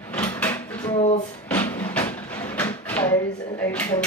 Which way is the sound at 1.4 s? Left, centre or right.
Centre.